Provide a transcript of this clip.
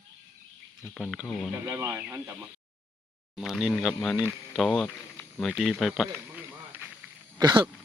ปั่นเข้าก่อน จับได้ไหมหันจับมา มานินครับมานินโตครับเมื่อกี้ไปปัด ครับ